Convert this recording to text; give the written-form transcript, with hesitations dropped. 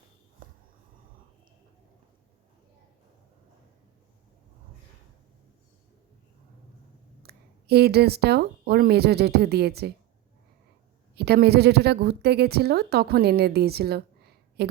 এই ড্রেসটাও ওর মেজো জেঠু দিয়েছে। এটা মেজো জেঠুরা ঘুরতে গেছিলো তখন এনে দিয়েছিল।